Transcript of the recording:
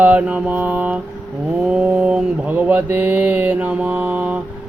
নমঃ। ওং ভগবতে নমঃ।